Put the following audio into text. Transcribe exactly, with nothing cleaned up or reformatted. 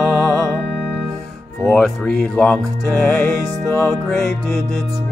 For three long days the grave did its